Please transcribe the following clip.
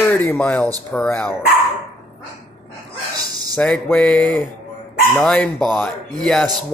30 miles per hour. Segway Ninebot ES1.